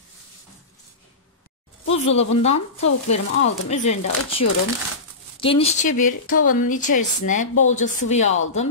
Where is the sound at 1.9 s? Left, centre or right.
Centre.